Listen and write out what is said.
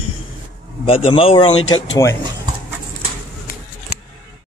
But the mower only took 20.